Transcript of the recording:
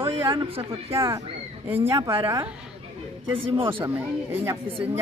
Άναψα φωτιά 9 παρά και ζυμώσαμε. Από τις 9.